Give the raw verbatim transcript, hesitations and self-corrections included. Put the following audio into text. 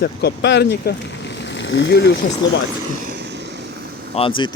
Коперніка і Юліуша Словацького. А звідти.